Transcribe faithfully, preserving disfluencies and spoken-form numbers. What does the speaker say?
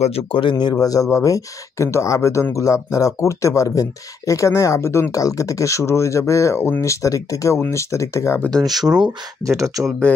যোগাযোগ করে নির্ভেজালভাবে কিন্তু আবেদনগুলো আপনারা করতে পারবেন। এখানে আবেদন কালকে থেকে শুরু হয়ে যাবে, উনিশ তারিখ থেকে উনিশ তারিখ থেকে আবেদন শুরু, যেটা চলবে।